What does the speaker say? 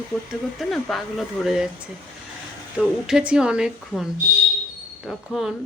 করতে করতে না পাগুলো ধরে যাচ্ছে। তো উঠেছি অনেকক্ষণ, তখন।